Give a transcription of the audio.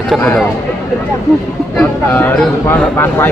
ចិត្តមកទៅ រឿងគាត់បានវាយ។